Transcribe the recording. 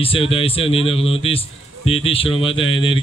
ისევ და ისევ ნინო ღლონტის დიდი შრომა და ენერგია.